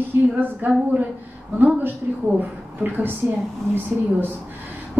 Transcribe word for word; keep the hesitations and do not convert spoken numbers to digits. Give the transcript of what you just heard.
Разговоры, много штрихов, только все не всерьез.